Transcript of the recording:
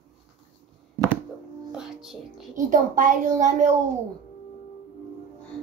Eu parti aqui. Então, para de usar meu.